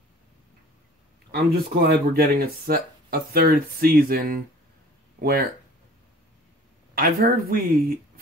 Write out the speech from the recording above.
I'm just glad we're getting a third season where I've heard we